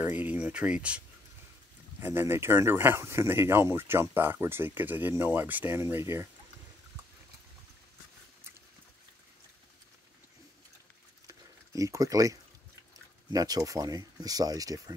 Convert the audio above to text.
Eating the treats, and then they turned around and they almost jumped backwards because they didn't know I was standing right here. Eat quickly. Not so funny, the size difference.